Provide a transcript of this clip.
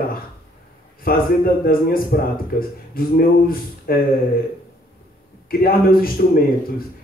Fazer das minhas práticas, dos meus, criar meus instrumentos.